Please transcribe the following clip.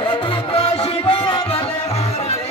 तू काशी।